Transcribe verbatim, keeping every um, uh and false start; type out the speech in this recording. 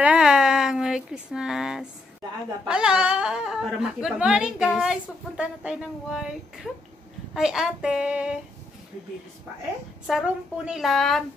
Lang, Merry Christmas. Aga pa. Hello! Para Good morning, guys! Pupunta na tayo ng work. Hi, ate. Bibibis pa eh. Sa room po nila,